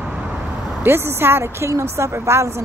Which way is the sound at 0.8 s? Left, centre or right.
Right.